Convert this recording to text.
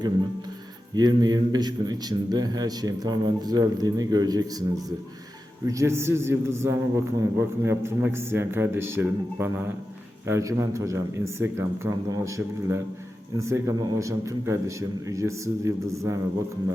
Gömün. 20-25 gün içinde her şeyin tamamen düzeldiğini göreceksinizdir. Ücretsiz yıldızname bakımı bakım yaptırmak isteyen kardeşlerim bana Ercüment Hocam Instagram kanalından ulaşabilirler. Instagram'dan ulaşan tüm kardeşlerim ücretsiz yıldızname bakımları.